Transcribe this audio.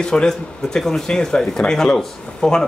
For this particular machine, it's like 300, close. 400.